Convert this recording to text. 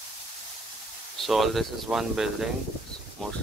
So all this is one building, mostly.